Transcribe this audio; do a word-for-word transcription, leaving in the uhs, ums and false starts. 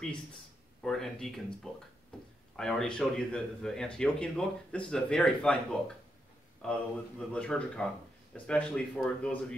Priests or and Deacons book. I already showed you the, the Antiochian book. This is a very fine book, uh, the, the Liturgikon, especially for those of you.